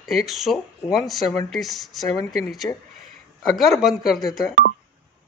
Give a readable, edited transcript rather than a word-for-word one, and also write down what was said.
177 के नीचे अगर बंद कर देता है।